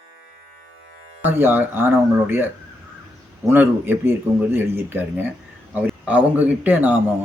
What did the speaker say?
ஆனவங்களுடைய உணர்வு எப்படி இருக்குங்கிறது எழுதியிருக்காருங்க. அவங்கக்கிட்ட நாம்.